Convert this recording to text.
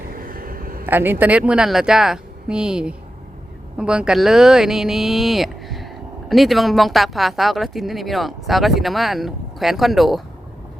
อันอินเทอร์เน็ตมื้อนั้นล่ะจ้า นี่ มาเบิ่งกันเลยนี่นี่ อันนี้จะมองตากผ้าสาวกาฬสินธุ์นี่พี่น้องสาวกาฬสินธุ์เอามาอันแขวนคอนโด